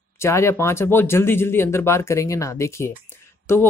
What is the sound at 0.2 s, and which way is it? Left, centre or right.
Speech, centre.